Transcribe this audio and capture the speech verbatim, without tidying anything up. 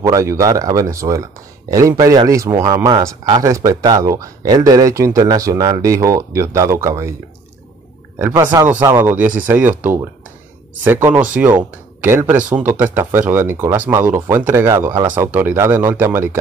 Por ayudar a Venezuela. El imperialismo jamás ha respetado el derecho internacional, dijo Diosdado Cabello. El pasado sábado dieciséis de octubre se conoció que el presunto testaferro de Nicolás Maduro fue entregado a las autoridades norteamericanas.